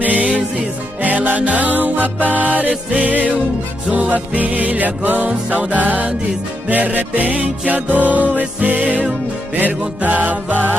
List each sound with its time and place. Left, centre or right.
0.0 s music: right